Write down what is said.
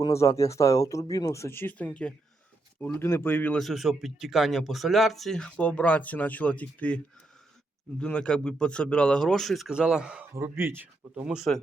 Назад я ставив турбіну, все чистеньке. У людини появилося все підтікання по солярці, по обратці почало тікти. Людина как бы подсобирала гроші і сказала: "Робіть", тому що.